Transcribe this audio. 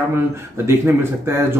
में देखने मिल सकता है। जो।